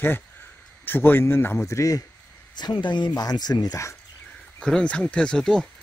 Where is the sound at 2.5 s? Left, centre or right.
Left.